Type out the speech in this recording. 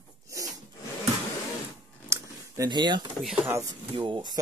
Then here we have your